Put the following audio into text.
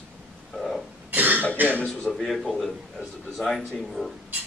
Again, this was a vehicle that, as the design team were